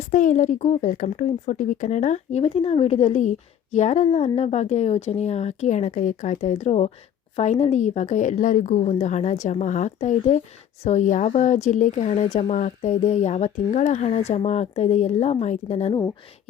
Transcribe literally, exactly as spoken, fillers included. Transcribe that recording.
ನಮಸ್ತೆ ಎಲ್ಲರಿಗೂ, welcome to Info T V Kannada. ಇವತ್ತಿನ ವಿಡಿಯೋದಲ್ಲಿ ಯಾರೆಲ್ಲ ಅನ್ನಭಾಗ್ಯ ಯೋಜನೆಯ ಅಕ್ಕಿ ಹಣಕ್ಕಾಗಿ ಕಾಯ್ತಾ ಇದ್ರೋ, ಫೈನಲಿ ಇವಾಗ ಎಲ್ಲರಿಗೂ ಒಂದು ಹಣ ಜಮಾ ಆಗ್ತಾ ಇದೆ. ಸೊ ಯಾವ ಜಿಲ್ಲೆಗೆ ಹಣ ಜಮಾ ಆಗ್ತಾ ಇದೆ, ಯಾವ ತಿಂಗಳ ಹಣ ಜಮಾ ಆಗ್ತಾ ಇದೆ, ಎಲ್ಲ ಮಾಹಿತಿನ ನಾನು.